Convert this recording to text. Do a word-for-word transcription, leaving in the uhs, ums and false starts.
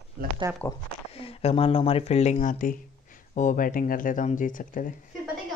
लगता है आपको अगर मान लो हमारी फील्डिंग आती, वो बैटिंग करते तो हम जीत सकते थे? फिर पता क्या।